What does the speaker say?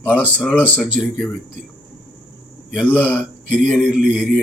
ಭಾಳ ಸರಳ ಸಜ್ಜನಿಕೆ ವ್ಯಕ್ತಿ. ಎಲ್ಲ ಕಿರಿಯನಿರಲಿ ಹಿರಿಯ.